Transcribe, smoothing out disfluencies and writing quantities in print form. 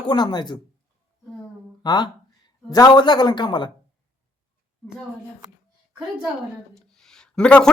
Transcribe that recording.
कोण आणायचं? हा, जावं लागलं ना कामाला. जावं लागलं, खरंच जावं लागलं. मी काय.